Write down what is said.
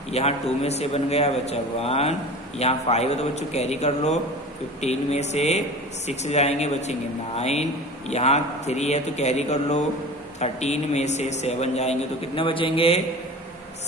यहाँ 2 में से बन गया बचा 1, यहाँ 5 है तो बच्चों कैरी कर लो, 15 में से 6 जाएंगे बचेंगे 9, यहाँ 3 है तो कैरी कर लो, 13 में से 7 जाएंगे तो कितने बचेंगे?